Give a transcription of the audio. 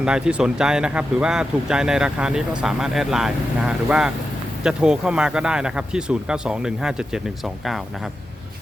ใดที่สนใจนะครับ หรือว่าถูกใจในราคานี้ก็สามารถ add ไลน์นะฮะหรือว่าจะโทรเข้ามาก็ได้นะครับที่ 0921577129 นะครับ